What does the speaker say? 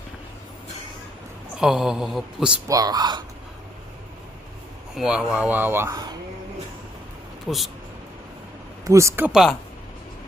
ઓહો, પુષ્પા, વાહ વાહ વાહ વાહ. પુષ્કપા.